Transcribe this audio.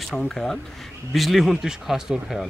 تھاوُن خیال، بجلی ہُنٛد تہِ چھُ خاص طور خیال۔